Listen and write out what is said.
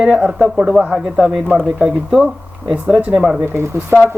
ಅರ್ಥ ಕೊಡುವ ಹಾಗೆ ತಾವೇನು ಮಾಡಬೇಕಾಗಿತ್ತು? ರಚನೆ ಮಾಡಬೇಕಾಗಿತ್ತು. ಸಾಕು.